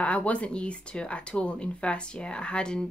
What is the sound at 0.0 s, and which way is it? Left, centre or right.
Speech, left.